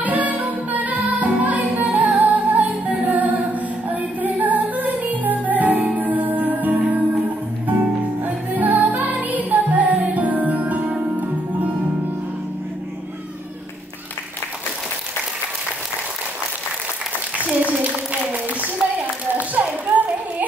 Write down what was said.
谢谢这位西班牙的帅哥美女。